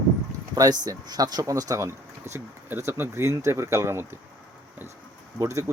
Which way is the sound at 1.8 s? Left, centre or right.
Right.